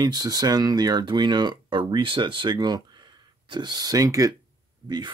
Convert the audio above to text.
Needs to send the Arduino a reset signal to sync it before.